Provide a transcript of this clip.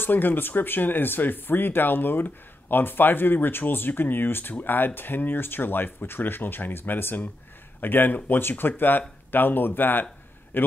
Link in the description is a free download on 5 daily rituals you can use to add 10 years to your life with traditional Chinese medicine. Again, once you click that, download that. It'll